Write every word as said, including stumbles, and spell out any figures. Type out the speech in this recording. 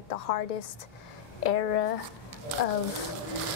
The hardest era of.